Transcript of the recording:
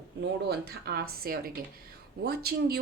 ನೋಡುವಂಥ ಆಸೆ ಅವರಿಗೆ. Watching you.